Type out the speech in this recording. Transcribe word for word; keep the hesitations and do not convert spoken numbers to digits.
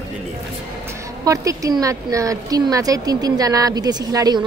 हामीले लिएका छौँ। प्रत्येक टिममा टिममा चाहिँ तिन तिनजना विदेशी खेलाडी हुनु।